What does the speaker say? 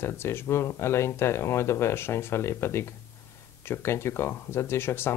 Edzésből eleinte, majd a verseny felé pedig csökkentjük az edzések számát.